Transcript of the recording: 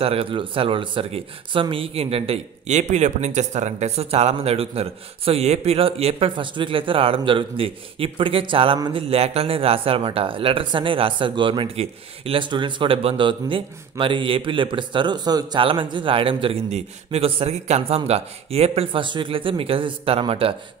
తరగతులు సెలవులు వచ్చేసరికి. సో మీకు ఏంటంటే ఏపీలో ఎప్పటి నుంచి ఇస్తారంటే, సో చాలామంది అడుగుతున్నారు. సో ఏపీలో ఏప్రిల్ ఫస్ట్ వీక్లో అయితే రావడం జరుగుతుంది. ఇప్పటికే చాలామంది లేఖలనే రాశారన్నమాట, లెటర్స్ అనేవి రాశారు గవర్నమెంట్కి. ఇలా స్టూడెంట్స్ కూడా ఇబ్బంది అవుతుంది, మరి ఏపీలో ఎప్పుడు ఇస్తారు? సో చాలామంది రాయడం జరిగింది. మీకు వచ్చేసరికి కన్ఫామ్గా ఏప్రిల్ ఫస్ట్ వీక్లో అయితే మీకు అయితే ఇస్తారన్నమాట.